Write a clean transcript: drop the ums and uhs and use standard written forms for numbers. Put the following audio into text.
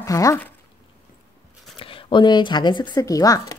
같아요. 오늘 작은 슥슥이와.